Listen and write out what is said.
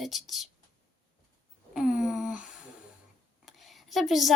Lecieć. Żeby.